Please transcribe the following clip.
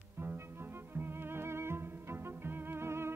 (no speech)